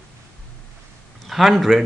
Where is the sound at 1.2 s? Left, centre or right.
Centre.